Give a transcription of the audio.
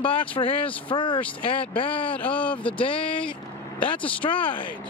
Box for his first at bat of the day. That's a strike.